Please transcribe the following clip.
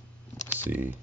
Let's see.